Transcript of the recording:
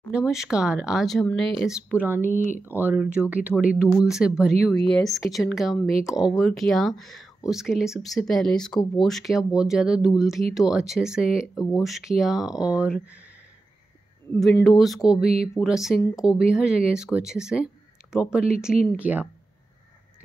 नमस्कार, आज हमने इस पुरानी और जो कि थोड़ी धूल से भरी हुई है इस किचन का मेक ओवर किया। उसके लिए सबसे पहले इसको वॉश किया, बहुत ज़्यादा धूल थी तो अच्छे से वॉश किया और विंडोज़ को भी, पूरा सिंक को भी, हर जगह इसको अच्छे से प्रॉपरली क्लीन किया।